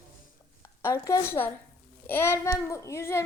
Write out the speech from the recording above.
Arkadaşlar, eğer ben bu 100